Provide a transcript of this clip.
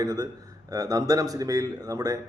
പറയുന്നത് നന്ദനം സിനിമയിൽ നമ്മുടെ